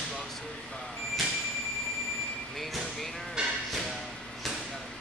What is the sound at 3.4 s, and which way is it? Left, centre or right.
Speech, right.